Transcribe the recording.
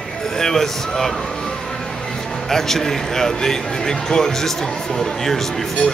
It was actually they've been coexisting for years before.